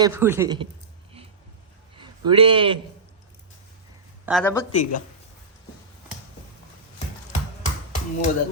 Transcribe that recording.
पुढे पुढे आता बघते का मोदक.